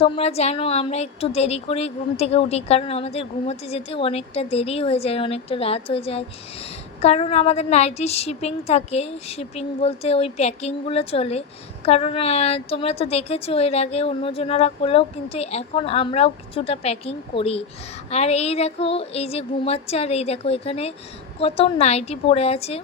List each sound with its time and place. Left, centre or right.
0.0 s a woman's voice: left